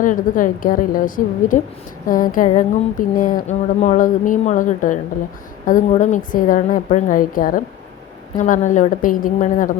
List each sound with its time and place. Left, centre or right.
0.0 s speech: left